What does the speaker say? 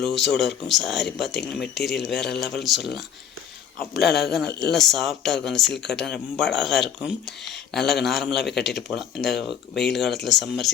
ப்ளவுஸோடு இருக்கும். சாரி பார்த்தீங்கன்னா மெட்டீரியல் வேறு லெவல்னு சொல்லலாம். அவ்வளோ அழகாக நல்லா சாஃப்டாக இருக்கும். அந்த சில்க் காட்டன் ரொம்ப அழகாக இருக்கும். நல்லா நார்மலாகவே கட்டிட்டு போகலாம் இந்த வெயில் காலத்தில், சம்மர்.